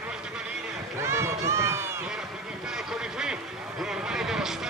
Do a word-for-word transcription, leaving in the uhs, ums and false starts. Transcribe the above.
L'ultima linea, che velocità, che rapidità, eccoli qui, i rider.